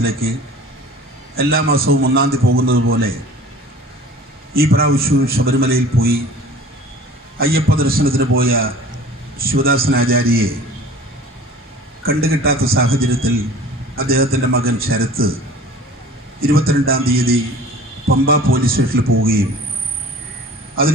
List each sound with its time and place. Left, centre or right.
1.3 s a man's voice: right
4.6 s a man's voice: right
7.3 s a man's voice: right
12.0 s a man's voice: right